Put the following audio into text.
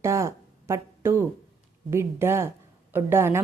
పట్టు, బిడ్డ, వడ్డాణం.